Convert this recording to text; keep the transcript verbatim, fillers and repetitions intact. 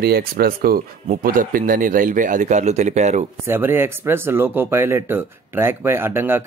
Express కు ముప్పు తప్పిందని railway అధికారులు తెలిపారు. Sabari express loco pilot track పై అడ్డంగా.